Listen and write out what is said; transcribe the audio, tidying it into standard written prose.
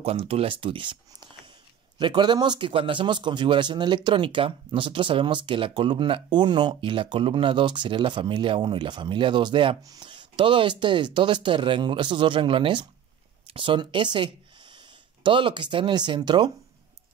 Cuando tú la estudies. Recordemos que cuando hacemos configuración electrónica, nosotros sabemos que la columna 1 y la columna 2, que sería la familia 1 y la familia 2 de A, estos dos renglones son S. Todo lo que está en el centro